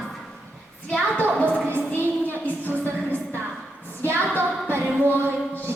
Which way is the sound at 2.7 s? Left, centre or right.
Left.